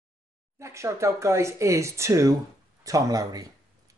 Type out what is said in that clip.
Next shout out, guys, is to Tom Lowry.